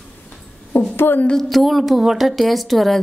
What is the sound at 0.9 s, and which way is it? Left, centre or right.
Speech, left.